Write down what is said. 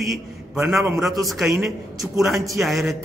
Baria nabamura tosikaine, chikura nchiaerete.